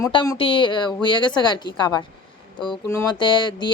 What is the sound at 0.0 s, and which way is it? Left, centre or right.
Speech, centre.